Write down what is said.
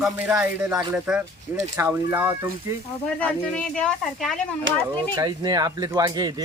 कमी राहा इकडे लागलं तर इकडे छावणी लावा तुमची. अहो, बरं झालं तुम्ही देवासारखे आले म्हणून वाचले मी. काहीच नाही, आपलेच वांगे.